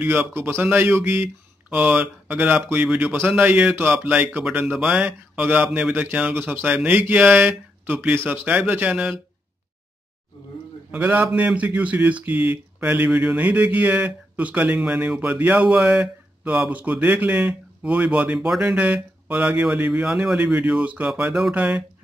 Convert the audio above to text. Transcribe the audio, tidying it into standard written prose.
Video आपको पसंद आई होगी और अगर आपको ये वीडियो पसंद आई है तो आप लाइक का बटन दबाएं और अगर आपने अभी तक चैनल को सब्सक्राइब नहीं किया है तो please subscribe the channel. अगर आपने MCQ series की पहली वीडियो नहीं देखी है तो उसका लिंक मैंने ऊपर दिया हुआ है, तो आप उसको देख लें, वो भी बहुत इंपॉर्टेंट है और आगे वाली भी आने वाली वीडियो उसका फ़ायदा उठाएं।